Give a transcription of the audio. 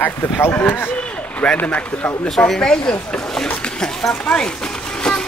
Act of helpness. Random act of helpness right here. Popeye. Popeye.